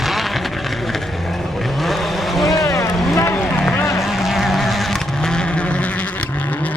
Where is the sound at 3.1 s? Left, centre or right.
Left.